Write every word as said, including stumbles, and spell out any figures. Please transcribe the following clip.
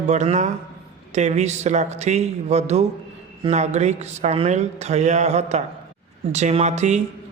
ભરના ત્રેવીસ લાખથી વધુ નાગરિક સામેલ થયા હતા. જેમાંથી.